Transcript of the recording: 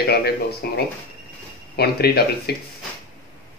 கலர்லேயே ப்ளவுஸ் வந்துடும். 1366.